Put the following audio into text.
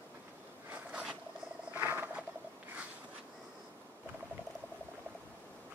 (no speech)